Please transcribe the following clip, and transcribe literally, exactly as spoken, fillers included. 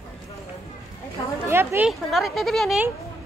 Iya, Pi. Bentar titip ya, Ning.